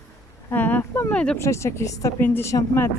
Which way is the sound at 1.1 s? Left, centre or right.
Centre.